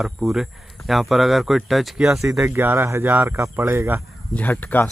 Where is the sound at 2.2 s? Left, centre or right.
Right.